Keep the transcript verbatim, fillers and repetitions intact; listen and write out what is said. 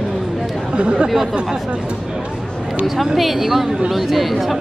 음, 이것도 맛있네요. 그리고 샴페인, 이거는 물론 이제.